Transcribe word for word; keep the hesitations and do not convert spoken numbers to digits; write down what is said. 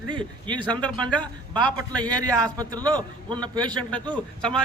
ఈ సందర్భంగా బాపట్ల ఏరియా ఆసుపత్రిలో ఉన్న పేషెంట్లకు సమాజ.